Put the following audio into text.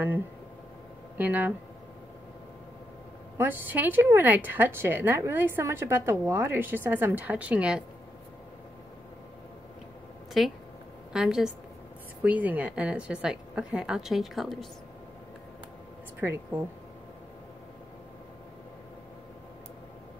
You know? Well, it's changing when I touch it. Not really so much about the water, it's just as I'm touching it. See? I'm just squeezing it and it's just like, okay, I'll change colors. It's pretty cool.